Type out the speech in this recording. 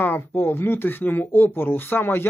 По внутрішньому опору сама.